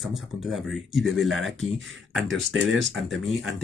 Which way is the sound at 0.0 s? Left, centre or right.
Centre.